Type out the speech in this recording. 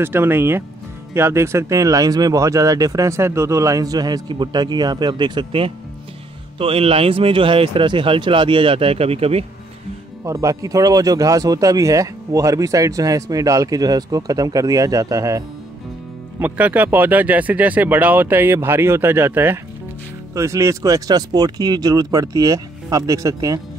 System नहीं है। ये आप देख सकते हैं लाइंस में बहुत ज़्यादा डिफरेंस है, दो दो लाइंस जो है इसकी भुट्टा की यहाँ पे आप देख सकते हैं। तो इन लाइंस में जो है इस तरह से हल चला दिया जाता है कभी कभी, और बाकी थोड़ा बहुत जो घास होता भी है वो हर्बिसाइड जो है इसमें डाल के जो है उसको ख़त्म कर दिया जाता है। मक्का का पौधा जैसे जैसे बड़ा होता है ये भारी होता जाता है, तो इसलिए इसको एक्स्ट्रा सपोर्ट की ज़रूरत पड़ती है। आप देख सकते हैं।